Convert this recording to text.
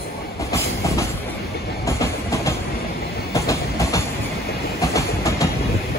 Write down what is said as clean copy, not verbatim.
(no speech)